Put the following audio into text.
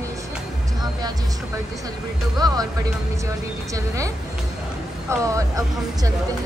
जहाँ पे आज यश का बर्थडे सेलिब्रेट होगा और बड़ी मम्मी जी और दीदी चल रहे हैं। और अब हम चलते हैं।